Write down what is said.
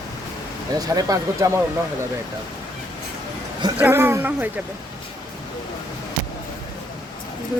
এটা 5.5 গজ জামা ওড়না হয়ে যাবে এটা। জামা ওড়না হয়ে যাবে।